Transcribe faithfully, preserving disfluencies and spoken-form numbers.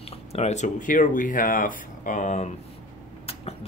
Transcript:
All right, so here we have um,